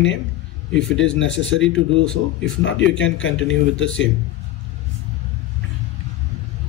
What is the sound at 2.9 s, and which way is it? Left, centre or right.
Speech, left.